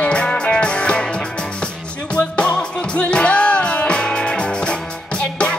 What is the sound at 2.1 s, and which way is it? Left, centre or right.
Music, left.